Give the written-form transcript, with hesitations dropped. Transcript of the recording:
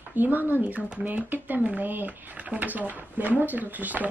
2만 원 이상 구매했기 때문에 거기서 메모지도 주시더라고요.